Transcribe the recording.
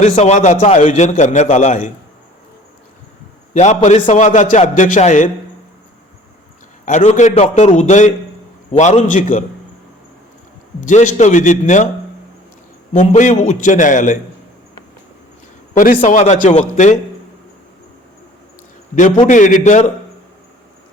परिसंवादाचं आयोजन करण्यात आलं आहे. या परिसंवादाचे अध्यक्ष आहेत ॲडव्होकेट डॉक्टर उदय वारुंजीकर, ज्येष्ठ विधिज्ञ, मुंबई उच्च न्यायालय. परिसंवादाचे वक्ते डेप्युटी एडिटर.